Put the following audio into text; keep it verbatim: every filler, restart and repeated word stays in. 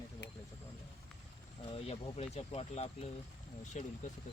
भोपळ्याचा plot, या भोपळ्याच्या प्लॉटला आपलं शेड्यूल कसं कसं?